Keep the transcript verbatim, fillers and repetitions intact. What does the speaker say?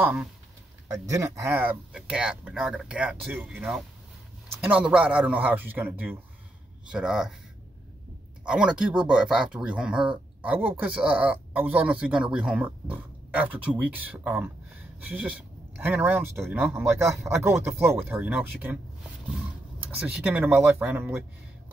Um, I didn't have a cat, but now I got a cat too, you know. And on the ride, I don't know how she's gonna do. Said I, I want to keep her, but if I have to rehome her, I will, because uh, I was honestly gonna rehome her after two weeks. Um, she's just hanging around still, you know. I'm like, I, I go with the flow with her, you know. She came, so she came into my life randomly.